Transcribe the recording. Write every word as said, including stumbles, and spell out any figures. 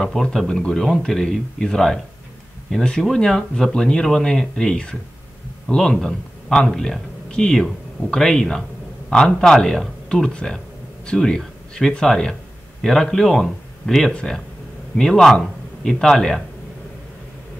Аэропорта Бен-Гурион, Тель-Авив, Израиль. И на сегодня запланированные рейсы. Лондон, Англия, Киев, Украина, Анталия, Турция, Цюрих, Швейцария, Ираклион, Греция, Милан, Италия.